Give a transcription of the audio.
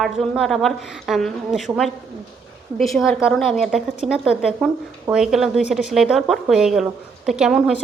জন্য আর আমার সময় বেশি হওয়ার কারণে আমি আর দেখাচ্ছি না। তো দেখুন হয়ে গেল, দুই সাইডে সেলাই দেওয়ার পর হয়ে গেল। তো কেমন হয়েছে?